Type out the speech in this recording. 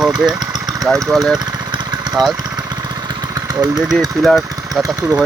হবে গাইডওয়ালের কাজ। Already pillar গাঁথা শুরু হয়ে।